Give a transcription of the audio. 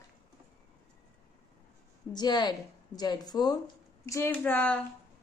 Z, Z for zebra.